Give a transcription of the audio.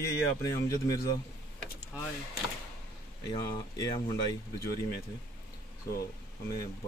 ये अपने अमजद मिर्ज़ा। हाय। यहाँ AM Hyundai Rajouri में थे। सो हमें।